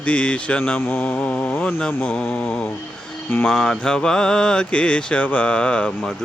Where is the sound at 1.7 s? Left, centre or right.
Centre.